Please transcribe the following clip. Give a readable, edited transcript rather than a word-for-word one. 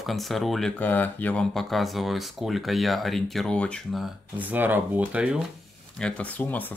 В конце ролика я вам показываю, сколько я ориентировочно заработаю. Эта сумма.